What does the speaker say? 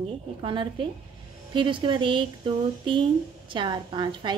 ये कॉर्नर पे। फिर उसके बाद 1 2 3 4 5 5।